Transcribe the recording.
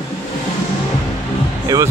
It was